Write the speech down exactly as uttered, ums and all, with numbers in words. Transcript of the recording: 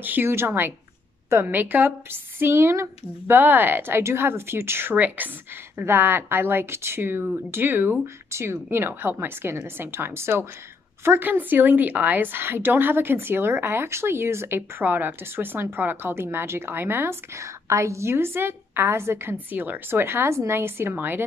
Huge on like the makeup scene, but I do have a few tricks that I like to do to, you know, help my skin at the same time. So for concealing the eyes, I don't have a concealer. I actually use a product, a Swissline product called the Magic Eye Mask. I use it as a concealer. So it has niacinamide in.